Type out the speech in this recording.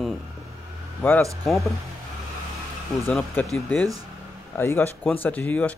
várias compras usando o aplicativo deles. Aí eu acho que quando você atingir, eu acho.